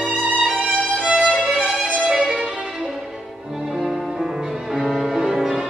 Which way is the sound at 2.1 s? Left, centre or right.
Right.